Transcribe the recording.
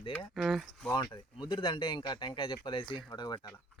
బాగుంటది. ముదురుదంటే ఇంకా టెంకాయ చెప్పలేసి ఉడకబెట్టాల.